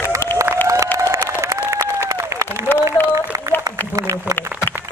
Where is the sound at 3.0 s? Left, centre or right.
Left.